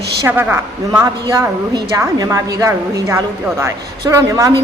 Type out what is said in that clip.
ရှဘက်က မြန်မာပြည်ကရိုဟင်ဂျာ မြန်မာပြည်ကရိုဟင်ဂျာလို့ပြောသွားတယ်။ ဆိုတော့ မြန်မာပြည်